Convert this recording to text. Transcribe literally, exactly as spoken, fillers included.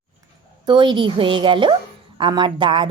তৈরি হয়ে গেল আমার দারুণ।